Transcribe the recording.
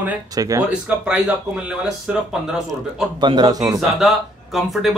है, ठीक है। और इसका प्राइस आपको मिलने वाला है सिर्फ 1500 रुपए। और 1500 रुपए। ज्यादा कंफर्टेबल।